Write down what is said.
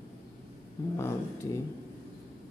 Multi.